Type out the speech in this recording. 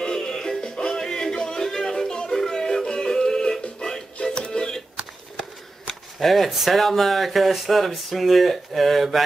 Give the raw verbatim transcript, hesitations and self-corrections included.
I ain't gonna live forever. I just want to live. Evet, selamlar arkadaşlar. Biz şimdi e, ben